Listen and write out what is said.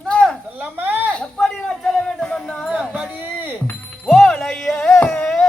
சொல்லாம எப்படி நான் செல்ல வேண்டும் அண்ணா? எப்படி? ஓலையே.